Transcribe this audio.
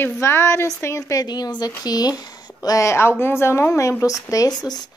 Tem vários temperinhos aqui. Alguns eu não lembro os preços.